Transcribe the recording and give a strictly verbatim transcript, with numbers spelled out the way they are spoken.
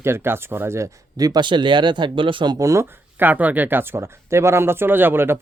কাজ করা, যে দুই পাশে লেয়ারে থাকবে হলো সম্পূর্ণ কাটওয়ার্কের কাজ করা। তো এবার আমরা চলে যাবো এটা।